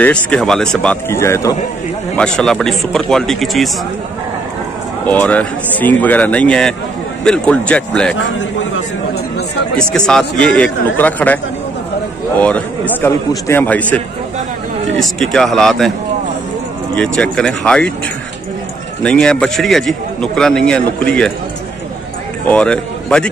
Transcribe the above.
Rates के हवाले से बात की जाए तो माशाल्लाह बड़ी सुपर क्वालिटी की चीज़ और सींग वगैरह नहीं है, बिल्कुल जेट ब्लैक। इसके साथ ये एक नुकरा खड़ा है और इसका भी पूछते हैं भाई से कि इसके क्या हालात हैं। ये चेक करें, हाइट नहीं है, बछड़ी है जी, नुकरा नहीं है, नुकरी है। और भाई जी।